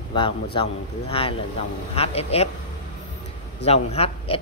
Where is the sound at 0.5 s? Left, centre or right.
Centre.